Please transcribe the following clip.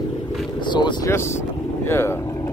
So it's just, yeah.